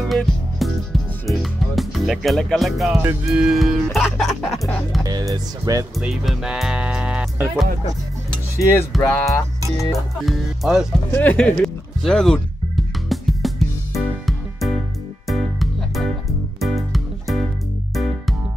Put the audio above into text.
Lecker, lecker, lecker. It's Red Label Man. Cheers, brah. Alles. Sehr gut.